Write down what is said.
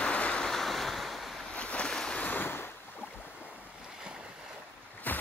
(no speech)